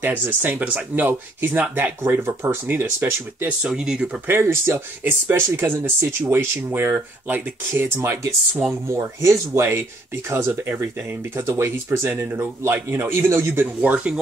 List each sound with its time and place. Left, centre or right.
0.0 s speech: right
3.0 s speech: right
4.3 s speech: right
8.8 s speech: right
10.3 s speech: right
11.4 s speech: right
13.7 s speech: right